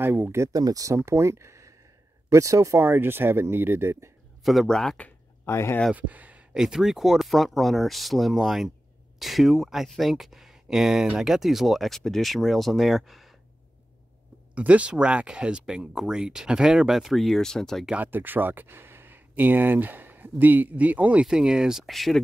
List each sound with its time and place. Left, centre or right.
0.0 s speech: right
0.5 s speech: right
0.9 s speech: right
2.8 s speech: right
4.4 s speech: centre
4.6 s speech: centre
5.4 s speech: left
5.9 s speech: right
6.5 s speech: centre
14.5 s speech: centre
17.9 s speech: right; by 22.2 s centre